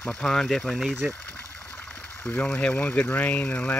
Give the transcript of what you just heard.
My pond definitely needs it. We've only had one good rain in the last